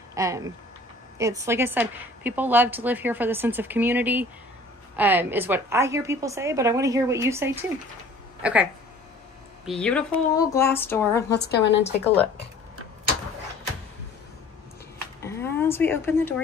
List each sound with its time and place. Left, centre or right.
0.1 s a woman's voice: centre
9.7 s speech: centre
11.3 s a woman's voice: left
15.2 s a sound: centre